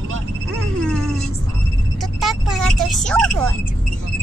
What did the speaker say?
Угу. Тут так багато всього.